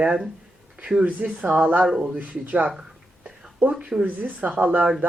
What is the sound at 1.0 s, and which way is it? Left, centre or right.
Speech, right.